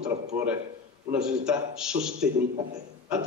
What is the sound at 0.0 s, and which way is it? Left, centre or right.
A man's voice, centre.